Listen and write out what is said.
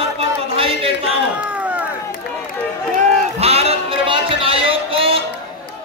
पर बधाई देता हूं। भारत निर्वाचन आयोग को।